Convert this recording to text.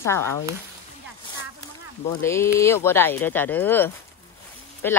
เศร้าเอาอยู่ บ่เลว บ่ได้เด้อจ้ะเด้อ